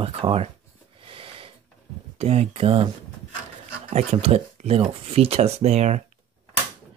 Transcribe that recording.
A car. Daggum. I can put little fichas there.